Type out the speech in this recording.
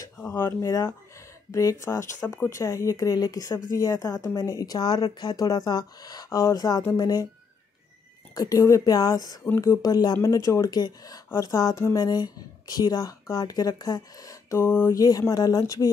और मेरा ब्रेकफास्ट सब कुछ है। ये करेले की सब्ज़ी है, साथ में मैंने अचार रखा है थोड़ा सा, और साथ में मैंने कटे हुए प्याज उनके ऊपर लेमन निचोड़ के, और साथ में मैंने खीरा काट के रखा है। तो ये हमारा लंच भी।